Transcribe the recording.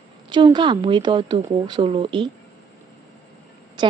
ကျွန်ကမွေးသောသူကိုဆိုလို၏။